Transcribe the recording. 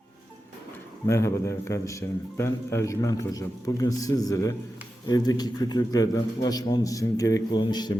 Merhaba değerli kardeşlerim. Ben Ercüment Hoca. Bugün sizlere evdeki kötülüklerden ulaşmanız için gerekli olan işlemi